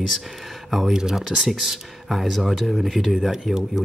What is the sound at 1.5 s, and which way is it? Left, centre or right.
Speech, centre.